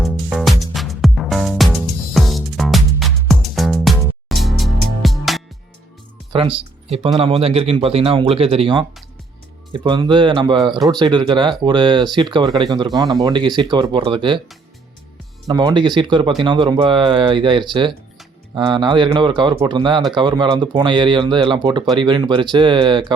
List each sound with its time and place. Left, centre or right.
0.0 s music: centre
7.2 s speech: right
15.4 s speech: centre